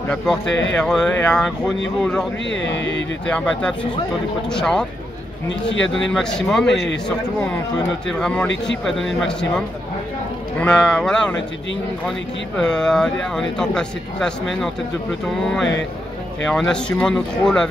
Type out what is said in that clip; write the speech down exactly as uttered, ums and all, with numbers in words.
Laporte est, est à un gros niveau aujourd'hui et il était imbattable sur ce Tour du Poitou-Charentes. Niki a donné le maximum et surtout on peut noter vraiment l'équipe a donné le maximum. On a, voilà, on a été digne d'une grande équipe euh, en étant placé toute la semaine en tête de peloton et, et en assumant notre rôle avec.